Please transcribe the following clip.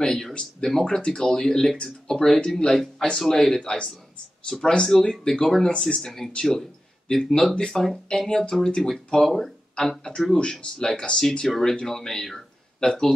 Mayors democratically elected operating like isolated islands. Surprisingly, the governance system in Chile did not define any authority with power and attributions, like a city or regional mayor, that could